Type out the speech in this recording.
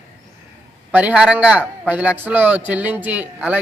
పరిహారంగా 10 లక్షలు చెల్లించి అలాగే.